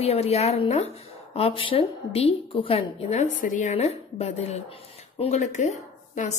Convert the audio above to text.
யாருன்னா option D Guhan. இதுதான் சரியான பதில். உங்களுக்கு நான்